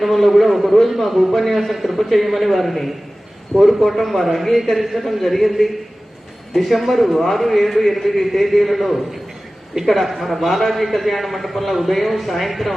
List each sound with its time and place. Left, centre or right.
0.0 s a man's voice: centre
1.3 s a man's voice: centre
1.5 s a man's voice: centre